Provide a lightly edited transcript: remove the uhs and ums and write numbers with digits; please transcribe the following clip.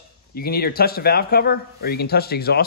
You can either touch the valve cover or you can touch the exhaust.